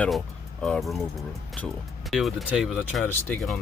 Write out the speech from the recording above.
Metal remover tool. Deal with the tape is I try to stick it on.